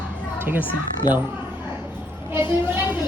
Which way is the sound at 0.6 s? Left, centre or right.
Centre.